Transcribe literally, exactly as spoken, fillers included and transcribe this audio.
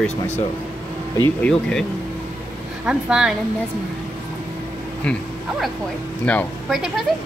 Myself. Are you are you okay? I'm fine. I'm mesmerized. Hmm. I want a koi. No. Birthday present?